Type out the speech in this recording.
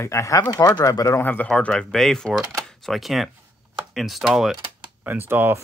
I have a hard drive, but I don't have the hard drive bay for it, so I can't install